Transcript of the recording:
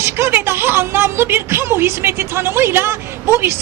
Başka ve daha anlamlı bir kamu hizmeti tanımıyla bu.